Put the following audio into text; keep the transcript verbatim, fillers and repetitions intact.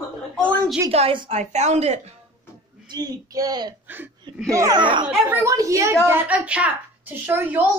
O M G, guys, I found it. D K. Everyone here get a cap to show your